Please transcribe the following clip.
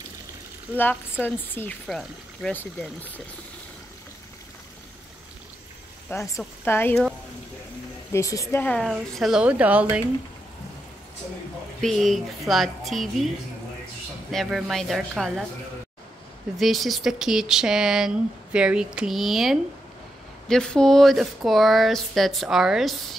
Lacson Seafront Residences. Pasok tayo. This is the house. Hello, darling. Big flat TV. Never mind our kalat. This is the kitchen. Very clean. The food, of course, that's ours.